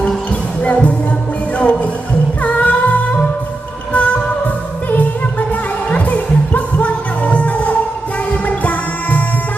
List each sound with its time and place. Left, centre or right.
0.3 s music: left